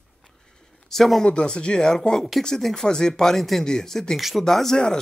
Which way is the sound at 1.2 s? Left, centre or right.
Centre.